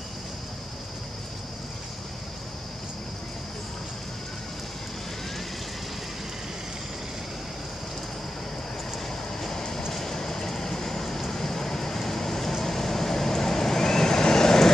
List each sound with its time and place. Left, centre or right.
9.4 s vehicle: centre